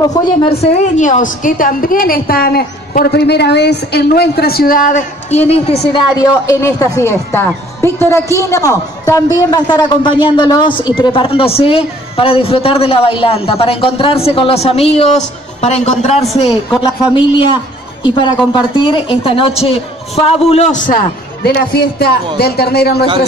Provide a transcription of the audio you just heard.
Fuelles mercedeños que también están por primera vez en nuestra ciudad y en este escenario, en esta fiesta. Víctor Aquino también va a estar acompañándolos y preparándose para disfrutar de la bailanta, para encontrarse con los amigos, para encontrarse con la familia y para compartir esta noche fabulosa de la fiesta del ternero en nuestra